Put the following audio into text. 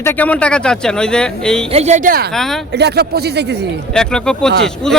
এটা কেমন টাকা চাচ্ছেন? ওই যে এই এই যে এটা? হ্যাঁ। এটা 1,25,000 চাইতেছি। 1,25,000। ওজন।